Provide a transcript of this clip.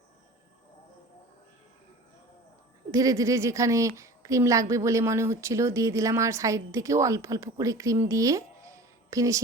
ধীরে ধীরে যেখানে ক্রিম লাগবে বলে মনে হচ্ছিলো দিয়ে দিলাম, আর সাইড থেকেও অল্প অল্প করে ক্রিম দিয়ে ফিনিশিং।